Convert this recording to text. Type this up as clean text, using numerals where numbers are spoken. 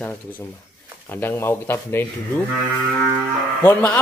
Kusuma. Kandang mau kita benahin dulu. Mohon maaf.